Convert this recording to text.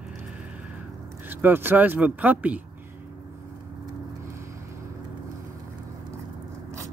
It's about the size of a puppy.